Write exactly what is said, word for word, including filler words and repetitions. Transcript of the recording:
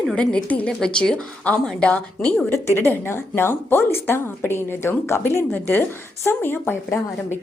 நெத்தியில வச்சு, ஆமாண்டா நீ ஒரு திருடனா, நான் போலீஸ் தான் அப்படின்னதும் கபிலன் வந்து செம்மையா பயப்பட ஆரம்பிக்க.